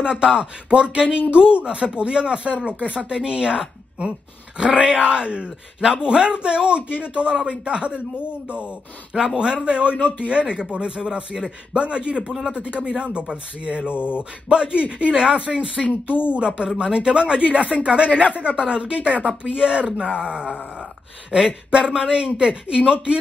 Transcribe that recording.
Está, porque ninguna se podían hacer lo que esa tenía. Real. La mujer de hoy tiene toda la ventaja del mundo. La mujer de hoy no tiene que ponerse brasieres. Van allí y le ponen la tetica mirando para el cielo. Van allí y le hacen cintura permanente. Van allí y le hacen cadera, le hacen hasta larguita y hasta pierna. Permanente. Y no tiene